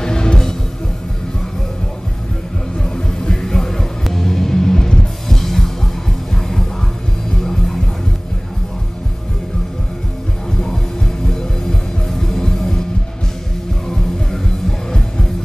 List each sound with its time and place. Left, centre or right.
0.0 s music: left
3.2 s music: left
3.5 s music: centre
7.3 s music: centre
11.2 s music: centre
13.8 s music: centre